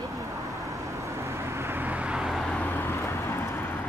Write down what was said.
(no speech)